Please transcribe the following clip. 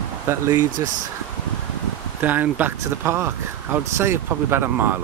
That leads us down back to the park. I would say probably about a mile.